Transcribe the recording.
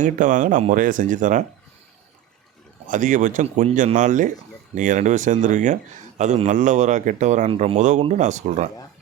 என்கிட்ட வாங்க, நான் முறையாக செஞ்சு தரேன். அதிகபட்சம் கொஞ்ச நாள்லேயே நீங்கள் ரெண்டு பேரும் சேர்ந்துருவீங்க. அதுவும் நல்லவரா கெட்டவரான்ற முத கொண்டு நான் சொல்கிறேன்.